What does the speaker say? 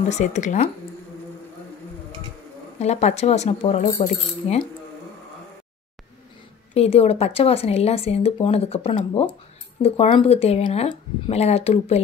நம்ம சேர்த்துக்கலாம். நல்லா பச்சை வாசனை போகிற அளவுக்கு வதக்கிக்கங்க. இப்போ இதோட பச்சை வாசனை எல்லாம் சேர்ந்து போனதுக்கப்புறம் நம்ம இந்த குழம்புக்கு தேவையான மிளகாத்தூள், உப்பு.